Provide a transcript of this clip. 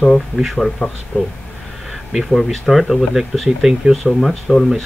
Microsoft Visual FoxPro. Before we start, I would like to say thank you so much to all my